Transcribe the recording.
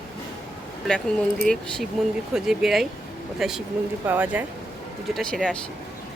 এখন মন্দিরে, শিব মন্দির খোঁজে বেড়াই, কোথায় শিব মন্দির পাওয়া যায়, পুজোটা সেরে আসি।